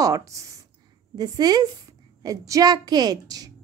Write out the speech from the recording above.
This is a jacket.